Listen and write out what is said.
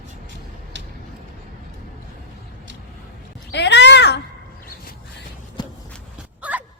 에라야!